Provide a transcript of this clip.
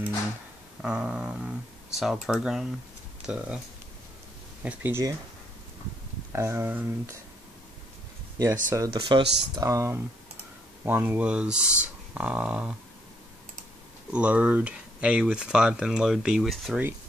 So I'll program the FPGA, and yeah, so the first one was load A with 5, then load B with 3.